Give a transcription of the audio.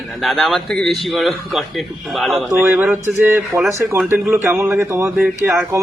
দাদা আমার থেকে বেশি বড় কন্টেন্ট ভালো। তো এবার হচ্ছে যে পলাশের কন্টেন্টগুলো কেমন লাগে তোমাদেরকে আর।